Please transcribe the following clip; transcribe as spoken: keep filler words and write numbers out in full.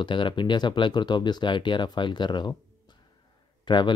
होते हैं। अगर आप इंडिया से अप्लाई करो तो obviously I T R आप फाइल कर रहे हो। ट्रैवल।